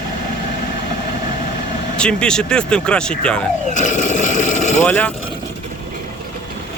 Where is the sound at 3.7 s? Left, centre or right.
Left.